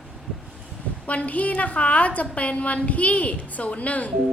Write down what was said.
วันที่นะคะจะเป็นวันที่ 01